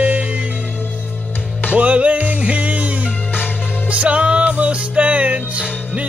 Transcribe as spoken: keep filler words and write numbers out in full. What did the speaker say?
Boiling heat, summer stench.